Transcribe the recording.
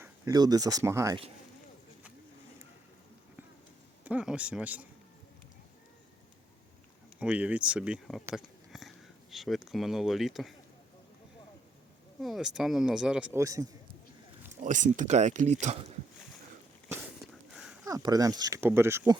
Люди засмагають. Та осінь, бачите. Уявіть собі, отак швидко минуло літо. Але станом на зараз осінь. Осінь така, як літо. А пройдемо трошки по бережку.